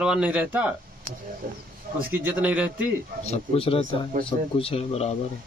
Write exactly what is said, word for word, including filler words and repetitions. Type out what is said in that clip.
नहीं रहता, उसकी इज्जत नहीं रहती? सब कुछ रहता है, सब कुछ है, बराबर है।